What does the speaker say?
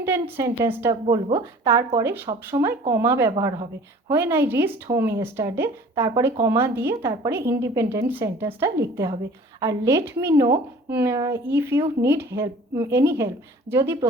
সেন্টেন্সটা বলবো, তারপরে সবসময় কমা ব্যবহার হবে। When I reached home yesterday, তারপরে কমা দিয়ে তারপরে ইন্ডিপেন্ডেন্ট সেন্টেন্সটা লিখতে হবে। আর let me know if you need help, any help, যদি।